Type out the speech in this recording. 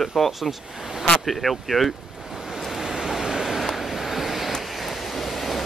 At Clarkson's, happy to help you out.